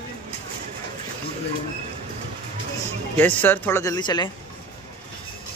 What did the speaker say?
Yes sir, थोड़ा जल्दी चलें।